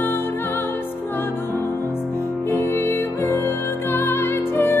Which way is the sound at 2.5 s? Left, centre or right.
Left.